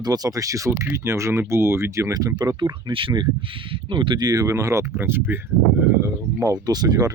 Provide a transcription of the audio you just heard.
20-х чисел квітня вже не було від'ємних температур нічних. Ну і тоді виноград, в принципі, мав досить гарні.